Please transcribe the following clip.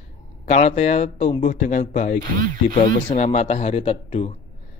Kalatea tumbuh dengan baik di bawah sinar matahari teduh.